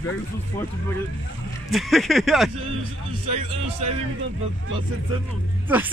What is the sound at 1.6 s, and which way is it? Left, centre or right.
Speech, centre.